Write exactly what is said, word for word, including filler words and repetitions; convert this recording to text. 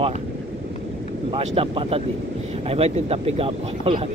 Ó, embaixo da pata dele. Aí vai tentar pegar a bola.